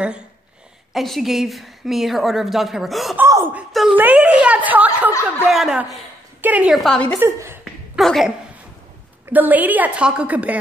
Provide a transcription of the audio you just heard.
And she gave me her order of Dr. Pepper. Oh, the lady at Taco Cabana. Get in here, Fabi. This is, okay. The lady at Taco Cabana.